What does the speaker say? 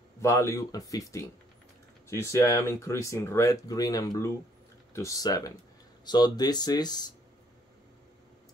value, and 15. So you see I am increasing red, green, and blue to 7. So this is